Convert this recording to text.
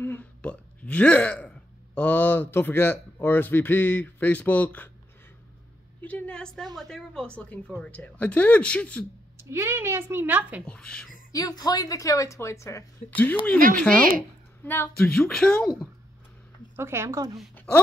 But yeah. Don't forget RSVP, Facebook. You didn't ask them what they were most looking forward to. I did. You didn't ask me nothing. Oh, shoot. You pointed the camera towards her. Do you even count? No. Do you count? Okay, I'm going home.